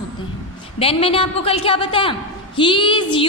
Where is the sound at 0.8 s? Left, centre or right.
Centre.